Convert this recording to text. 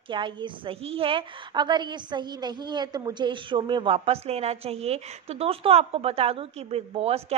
क्या ये सही है? अगर ये सही नहीं है तो मुझे इस शो में वापस लेना चाहिए। तो दोस्तों आपको बता दूं कि बिग बॉस के